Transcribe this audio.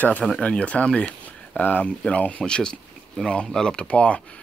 And your family, you know, which is, you know, not up to par.